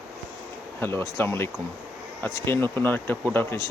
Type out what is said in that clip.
Hello, আসসালামু আলাইকুম। আজকে নতুন আরেকটা প্রোডাক্ট।